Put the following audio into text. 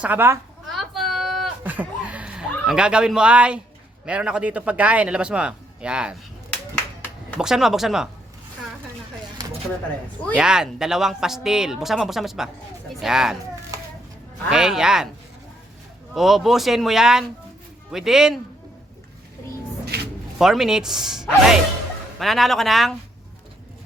Ka ba? Opo! Ang gagawin mo ay, meron ako dito pagkain. Ilabas mo. Yan. Buksan mo, buksan mo. Buksan mo parehas. Yan, dalawang pastil. Buksan mo, buksan mo isa pa. Yan. Okay, yan. Uubusin mo yan within 4 minutes. Okay. Mananalo ka ng